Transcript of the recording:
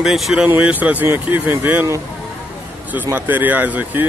Também tirando um extrazinho aqui, vendendo seus materiais aqui.